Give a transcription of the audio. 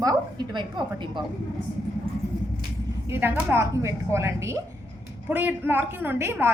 ఇటువైపు 1.25. ఈ విధంగా మార్కింగ్ పెట్టుకోవాలండి. ఇప్పుడు ఈ మార్కింగ్ నుండి.